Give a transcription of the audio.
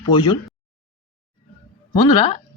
প্রয়োজন। বন্ধুরা।